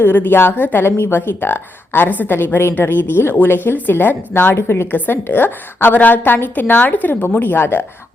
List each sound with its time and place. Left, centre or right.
0.0 s speech: left